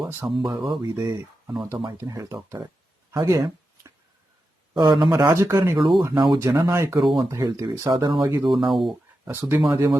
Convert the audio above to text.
ಸಂಭವವಿದೆ ಅನ್ನುವಂಥ ಮಾಹಿತಿನ ಹೇಳ್ತಾ ಹೋಗ್ತಾರೆ. ಹಾಗೆ ನಮ್ಮ ರಾಜಕಾರಣಿಗಳು ನಾವು ಜನನಾಯಕರು ಅಂತ ಹೇಳ್ತೀವಿ. ಸಾಧಾರಣವಾಗಿ ಇದು ನಾವು ಸುದ್ದಿ ಮಾಧ್ಯಮ.